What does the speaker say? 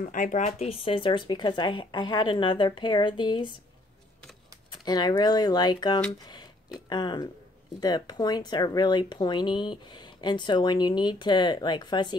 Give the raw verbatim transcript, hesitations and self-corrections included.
I brought these scissors because I, I had another pair of these, and I really like them. Um, the points are really pointy, and so when you need to like fussy